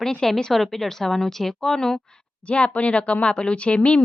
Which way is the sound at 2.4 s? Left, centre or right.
Left.